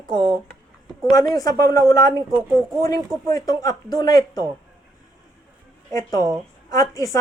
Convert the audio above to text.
Ko, kung ano yung sabaw na ulamin ko, kukunin ko po itong apdo na ito. Ito, at isa.